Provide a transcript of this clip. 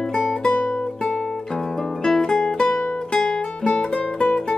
(no speech)